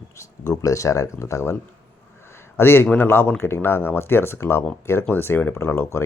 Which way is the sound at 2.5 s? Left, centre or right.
Left.